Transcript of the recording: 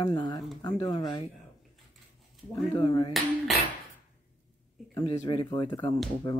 I'm not. I'm doing right. I'm doing right. I'm just ready for it to come open.